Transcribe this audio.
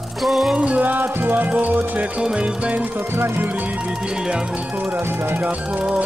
Con la tua voce come il vento tra gli ulivi, dille ancora Sagapo.